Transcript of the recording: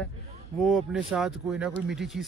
वो अपने साथ कोई ना कोई मीठी चीज़।